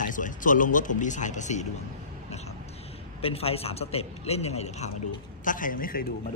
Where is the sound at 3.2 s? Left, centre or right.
Left.